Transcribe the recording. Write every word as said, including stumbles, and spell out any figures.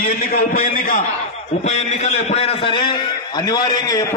ఈ ఎన్నిక ఉప ఎన్నిక ఉప ఎన్నికలు ఎప్పుడైనా సరే అనివార్యంగా.